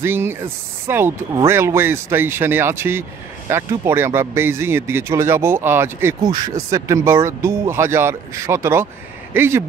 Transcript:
Beijing south railway স্টেশনে আছি। একটু পরে আমরা বেইজিংয়ের দিকে চলে যাব। আজ 21 সেপ্টেম্বর 2017। এই যে।